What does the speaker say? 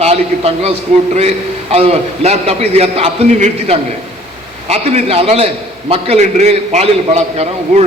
தாலிக்கு தங்கம், ஸ்கூட்ரு, அது லேப்டாப்பு, இது அத்தனை நிறுத்திட்டாங்க. அத்தனை. அதனால் மக்கள் என்று பாலியல் பலாத்காரம், ஊழல்.